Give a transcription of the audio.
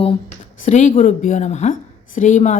ఓం శ్రీ గురుభ్యో నమః. శ్రీమా.